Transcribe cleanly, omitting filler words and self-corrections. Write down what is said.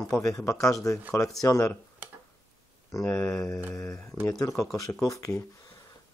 Powie chyba każdy kolekcjoner, nie tylko koszykówki.